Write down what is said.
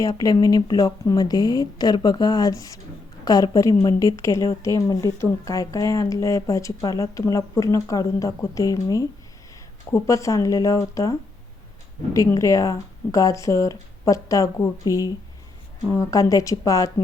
आपल्या मिनी ब्लॉगमध्ये. तर बघा, आज कारभारी मंडीत गेले होते. मंडीतून काय काय आणलं आहे भाजीपाला तुम्हाला पूर्ण काढून दाखवते मी. खूपच आणलेला होता. डिंगऱ्या, गाजर, पत्तागोबी, कांद्याची पात.